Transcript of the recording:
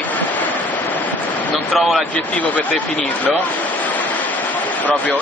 Non trovo l'aggettivo per definirlo, proprio.